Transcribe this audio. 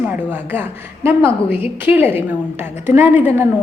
ಮಾಡುವಾಗ ನಮ್ಮ ಮಗುವಿಗೆ ಕೀಳರಿಮೆ ಉಂಟಾಗುತ್ತೆ. ನಾನು ಇದನ್ನು.